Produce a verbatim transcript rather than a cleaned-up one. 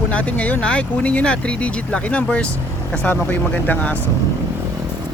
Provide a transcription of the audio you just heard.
Po natin ngayon ay kunin nyo na three digit lucky numbers. Kasama ko yung magandang aso.